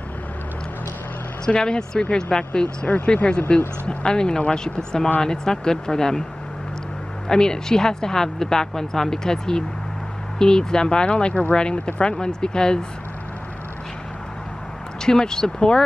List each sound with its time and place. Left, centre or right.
1.4 s speech: left
7.2 s speech: centre
15.0 s speech: centre